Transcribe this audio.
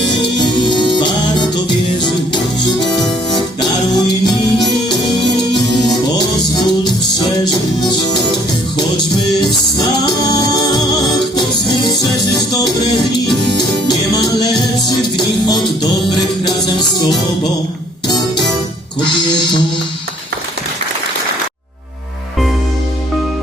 Warto wierzyć, daruj mi, pozwól przeżyć, choćby w snach, pozwól przeżyć dobre dni. Nie ma lepszych dni od dobrych razem z tobą, kobieto.